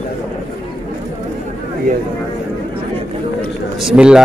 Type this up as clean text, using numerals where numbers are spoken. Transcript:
Bismillah.